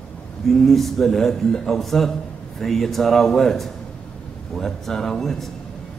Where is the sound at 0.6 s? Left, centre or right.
Centre.